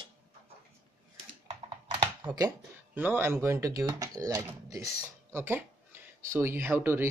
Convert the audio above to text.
Okay, now I'm going to give like this. Okay, so you have to